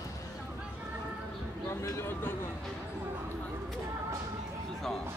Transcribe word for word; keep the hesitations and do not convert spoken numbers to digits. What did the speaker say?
是啥？